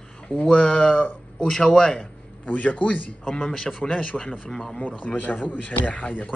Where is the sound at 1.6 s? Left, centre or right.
Centre.